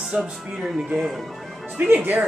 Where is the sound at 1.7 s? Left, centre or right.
Right.